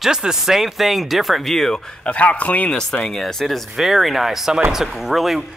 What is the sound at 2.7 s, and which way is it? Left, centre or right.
Speech, centre.